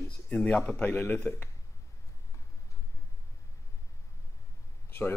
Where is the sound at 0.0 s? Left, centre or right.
Centre.